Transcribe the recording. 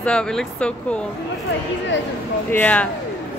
Up. It looks so cool. Yeah.